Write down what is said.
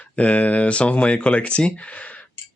Są w mojej kolekcji.